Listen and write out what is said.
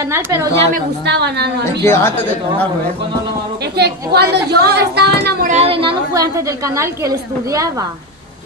Canal, pero ya me gustaba Nano a mí. Es que antes del canal, ¿no? Es que cuando yo estaba enamorada de Nano fue antes del canal que él estudiaba.